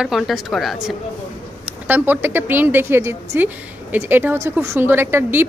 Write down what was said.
Contrast করা আছে। তো আমি প্রত্যেকটা প্রিন্ট দেখিয়ে দিচ্ছি। এই যে এটা হচ্ছে খুব সুন্দর একটা ডিপ।